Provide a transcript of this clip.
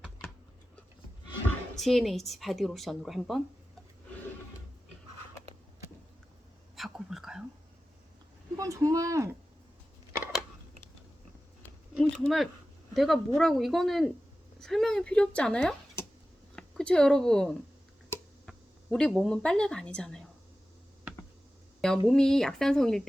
GNH 바디로션으로 한번 바꿔볼까요? 이건 정말 내가 뭐라고, 이거는 설명이 필요 없지 않아요? 그쵸 여러분? 우리 몸은 빨래가 아니잖아요. 몸이 약산성일